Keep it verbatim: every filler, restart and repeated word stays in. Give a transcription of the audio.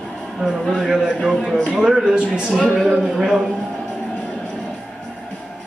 I don't know where they got that GoPro. Oh, there it is. You can see it right on the ground.